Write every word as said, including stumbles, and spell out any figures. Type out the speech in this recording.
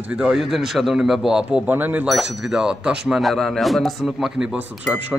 Video, ju dini çka doni me bo, apo bëni një like qët video, tash më në rani, edhe nëse nuk ma keni bo subscribe, shkoni.